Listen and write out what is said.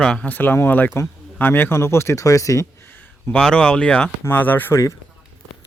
আসসালামু আলাইকুম। আমি এখন উপস্থিত হয়েছি 12 আউলিয়া মাজার শরীফ।